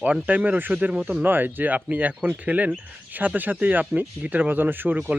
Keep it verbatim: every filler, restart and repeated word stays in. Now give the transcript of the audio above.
One টাইমের ওষুধের মতো নয় যে আপনি এখন খেলেন, সাথে সাথেই আপনি গিটার বাজানো শুরু করলেন।